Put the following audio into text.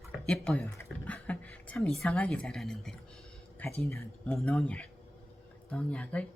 예뻐요. 참 이상하게 자라는데 가지는 무농약, 농약을.